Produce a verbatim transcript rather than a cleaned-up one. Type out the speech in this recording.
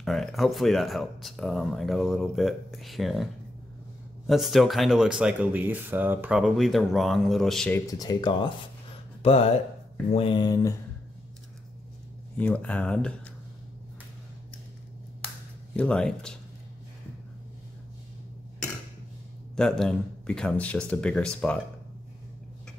All right, hopefully that helped. Um, I got a little bit here. That still kind of looks like a leaf, uh, probably the wrong little shape to take off, but when you add your light, that then becomes just a bigger spot.